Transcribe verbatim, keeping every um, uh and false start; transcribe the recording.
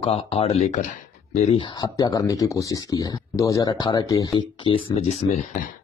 का आड़ लेकर मेरी हत्या करने की कोशिश की है। दो हज़ार अठारह के एक केस में जिसमें।